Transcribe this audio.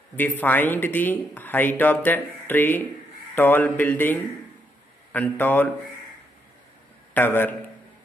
We find the height of the tree, tall building and tall tower.